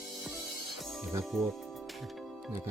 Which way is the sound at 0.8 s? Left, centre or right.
Centre.